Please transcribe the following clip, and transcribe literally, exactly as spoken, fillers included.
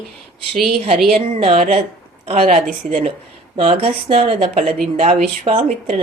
ಶ್ರೀಹರಿಯನ್ನಾರ ಆರಾಧಿಸಿದನು. ಮಾಘಸ್ನಾನದ ಫಲದಿಂದ ವಿಶ್ವಾಮಿತ್ರನ.